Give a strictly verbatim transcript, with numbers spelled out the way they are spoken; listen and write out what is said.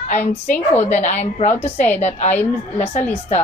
I'm thankful that I am proud to say that I am Lasallista.